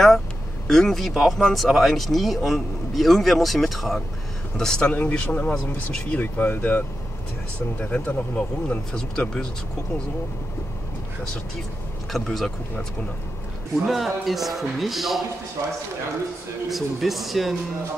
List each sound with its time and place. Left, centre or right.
0.7 s speech: centre
4.8 s speech: left
7.8 s speech: left
12.1 s speech: centre
13.8 s speech: centre
16.6 s speech: centre